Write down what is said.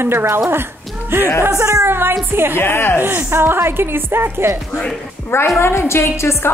Cinderella. Yes. That's what it reminds me of. Yes. How high can you stack it? Right. Rylan and Jake just got